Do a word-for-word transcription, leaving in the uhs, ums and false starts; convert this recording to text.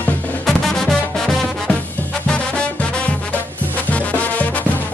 (no speech)